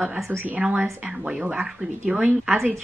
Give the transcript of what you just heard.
of SOC analyst and what you'll actually be doing. As a